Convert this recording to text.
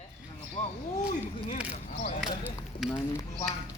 นั่นก็บ่อุ้ยมันคือเงี้ย มานี่ มือวาง